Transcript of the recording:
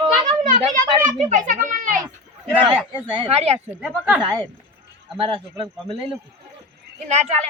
કાકા, હું નોકરી જતો રહું, આજથી પૈસા કમાવા લાવીશ. એ સાહેબ, એ સાહેબ. 850. લે પકડ. સાહેબ, અમારા છોકરાને કોમે લઈ લઉં. એ ના ચાલે.